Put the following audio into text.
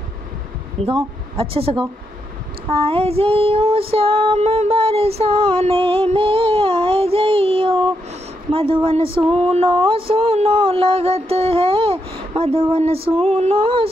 गाओ, अच्छे से गाओ। आए जइयो श्याम बरसाने में आए जइयो, मधुबन सुनो सुनो लगत है, मधुबन सुनो।